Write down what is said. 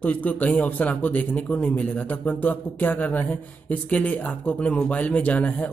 तो इसको कहीं ऑप्शन आपको देखने को नहीं मिलेगा। तो परंतु आपको क्या करना है, इसके लिए आपको अपने मोबाइल में जाना है।